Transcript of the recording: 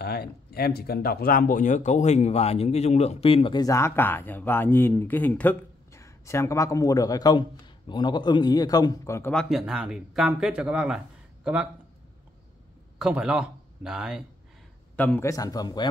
Đấy, em chỉ cần đọc RAM, bộ nhớ, cấu hình và những cái dung lượng pin và cái giá cả và nhìn cái hình thức xem các bác có mua được hay không, nó có ưng ý hay không. Còn các bác nhận hàng thì cam kết cho các bác là các bác không phải lo. Đấy, tầm cái sản phẩm của em.